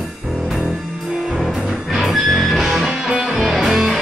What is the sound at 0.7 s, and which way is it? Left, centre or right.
Music, centre.